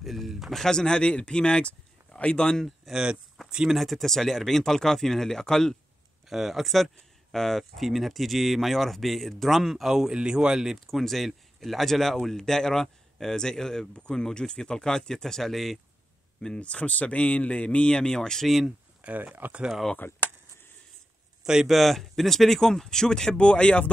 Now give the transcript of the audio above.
المخازن هذه ال PMAGs أيضا في منها تتسع ل 40 طلقه، في منها اللي أقل أكثر، في منها بتيجي ما يعرف بال drum أو اللي هو اللي بتكون زي العجلة أو الدائرة، زي بكون موجود في طلقات يتسع ل من 75 ل 100 120 أكثر أو أقل. طيب، بالنسبة لكم شو بتحبوا، اي أفضل؟